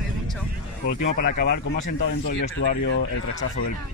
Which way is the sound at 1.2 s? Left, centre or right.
Left.